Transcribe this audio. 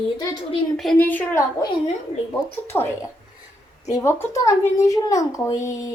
얘들 둘이는 페닌슐라고 얘는 리버쿠터예요. 리버쿠터랑 페닌슐라는 거의